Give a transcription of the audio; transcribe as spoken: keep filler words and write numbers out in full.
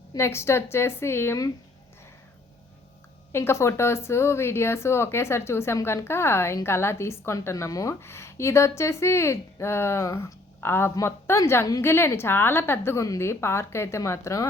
Next వచ్చేసి ఇంకా photos, videos ఒకేసారి చూసాం కనుక ఇంకా అలా తీసుకుంటున్నాము. ఇది వచ్చేసి మొత్తం జంగిలేని, చాలా పెద్దగా ఉంది పార్క్ అయితే మాత్రం.